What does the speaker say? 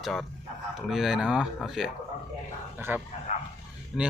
จอดตรงนี้เลยเนาะโอเค นะครับ อันนี้